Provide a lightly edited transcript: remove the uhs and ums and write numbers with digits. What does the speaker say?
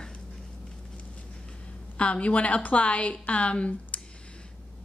You want to apply